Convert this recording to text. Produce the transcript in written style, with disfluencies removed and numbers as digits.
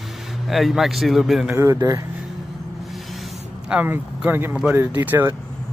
You might see a little bit in the hood there. I'm going to get my buddy to detail it.